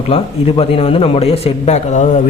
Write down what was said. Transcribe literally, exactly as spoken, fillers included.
இது பார்த்தீங்கன்னா வந்து நம்முடைய செட் பேக், அதாவது.